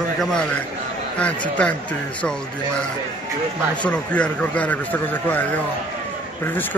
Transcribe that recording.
Mica male, anzi tanti soldi, ma non sono qui a ricordare queste cose qua, io preferisco.